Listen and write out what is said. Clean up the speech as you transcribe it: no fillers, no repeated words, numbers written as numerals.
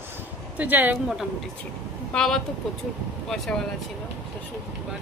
তো যাই হোক, মোটামুটি ছিল। বাবা তো প্রচুর পয়সাওয়ালা ছিল, শ্বশুর বাড়ি।